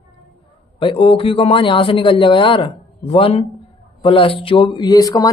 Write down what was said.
भाई OQ का मान यहाँ से निकल जाएगा यार 1 प्लस 24, ये इसका मान।